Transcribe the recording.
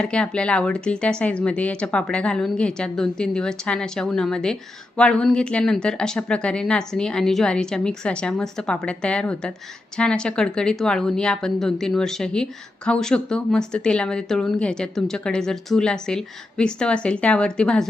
आपल्याला आवडतील त्या साईजमध्ये याच्या पापड्या घालून घ्यायच्या. 2-3 दिवस छान अशा उन्हामध्ये वाळवून घेतल्यानंतर अशा प्रकारे नाचणी आणि ज्वारीच्या मिक्स अशा मस्त पापड्या तयार होतात. छान अशा कडकडीत वाळवून या आपण 2-3 वर्षही खाऊ शकतो. मस्त तेलामध्ये तळून घ्यायच्या. तुमच्याकडे जर चूल असेल, विस्तव असेल त्यावरती भाजून.